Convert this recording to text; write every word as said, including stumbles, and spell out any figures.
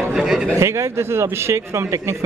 Hey guys, this is Abhishek from Technics.